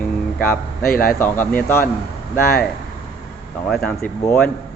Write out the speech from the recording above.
1กับได้ไลน์2กับ neutral ได้ 230 โวลต์